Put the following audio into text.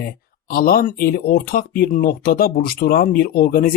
Alan eli ortak bir noktada buluşturan bir organize.